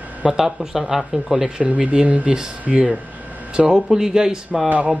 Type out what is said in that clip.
Matapos ang aking collection within this year. So hopefully guys, ma